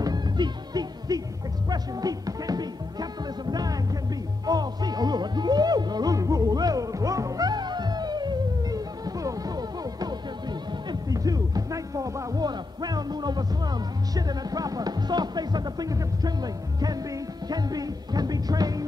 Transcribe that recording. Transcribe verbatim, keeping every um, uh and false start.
Deep, deep, deep expression, deep can be. Capitalism dying can be. All see. Full, full, full, full can be. Empty too. Nightfall by water. Round moon over slums. Shit in a dropper. Soft face under fingertips trembling. Can be, can be, can be trained.